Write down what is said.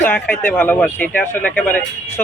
চা খাইতে ভালোবাসি, এটা আসলে একেবারে।